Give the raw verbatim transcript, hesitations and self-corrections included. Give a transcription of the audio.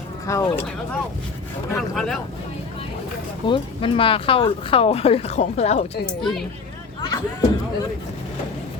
เข้า โอ้ยมันมาเข้าเข้าของเราจริงๆ